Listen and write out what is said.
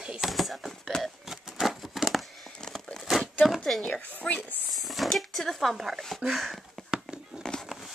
Paste this up a bit. But if you don't, then you're free to skip to the fun part.